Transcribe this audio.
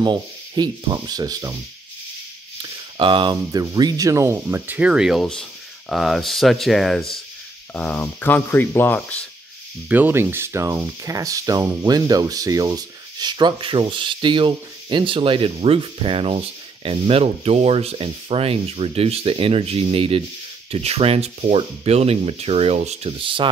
Heat pump system. The regional materials such as concrete blocks, building stone, cast stone window seals, structural steel, insulated roof panels, and metal doors and frames reduce the energy needed to transport building materials to the site.